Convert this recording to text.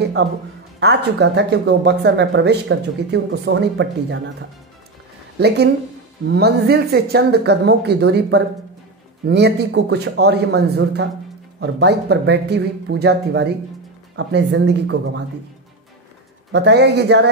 अब आ चुका था क्योंकि वो बक्सर में प्रवेश कर चुकी थी, उनको सोहनी पट्टी जाना था। लेकिन मंजिल से चंद कदमों की दूरी पर नियति को कुछ और ही मंजूर था और बाइक पर बैठी हुई पूजा तिवारी अपने ज़िंदगी को गंवा दी। बताया ये जा रहा है।